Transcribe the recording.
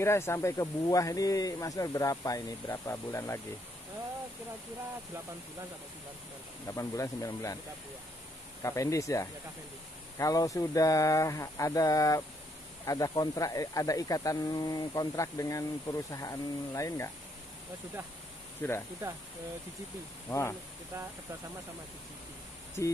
Kira sampai ke buah ini Mas Nur berapa ini? Berapa bulan lagi? Kira-kira 8 bulan sampai 9 bulan. 8 bulan, 9 bulan. Kita buah. Cavendish ya? Ya, Cavendish. Kalau sudah ada kontrak, ada ikatan kontrak dengan perusahaan lain nggak? Oh, sudah. Sudah? Sudah, GGP. Wah. Kita kerjasama sama GGP.